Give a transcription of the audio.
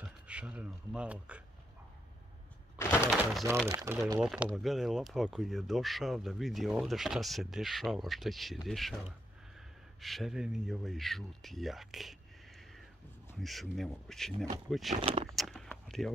Šarenog malog. Kod zalev, gledaj lopova, gledaj lopova koji je došao da vidi ovde šta se dešava, šta će se dešava. Šareni i ovaj žuti jaki. Oni su nemogući, nemogući. Ali